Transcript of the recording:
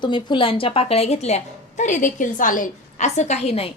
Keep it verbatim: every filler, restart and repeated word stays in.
तुम्ही फुलांच्या पाकळ्या घेतल्या तरी देखील चालेल, असं काही नाही.